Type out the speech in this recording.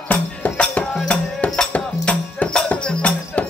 அம்பிகையாளே.